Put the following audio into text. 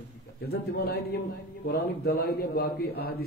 ییٚلہِ زَن تِمن آیہِ نہٕ یِم قرآنٕکۍ دلائل یا باقٕے احادیث۔